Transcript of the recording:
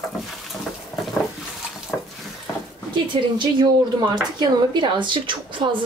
Yeterince yoğurdum artık. Yanıma birazcık, çok fazla